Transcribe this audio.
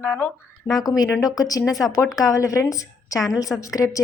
నాకు మీ నుండి ఒక చిన్న సపోర్ట్ కావాలి friends. Channel subscribe.